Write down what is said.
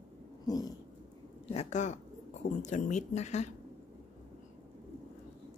นี่ แล้วก็คลุมจนมิดนะคะ